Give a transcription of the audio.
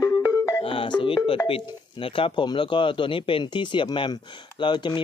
สวิตช์เปิดปิดนะครับผมแล้วก็ตัวนี้เป็นที่เสียบแมมเราจะมี